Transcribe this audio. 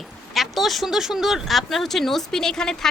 এত সুন্দর সুন্দর আপনার হচ্ছে নোজপিন এখানে।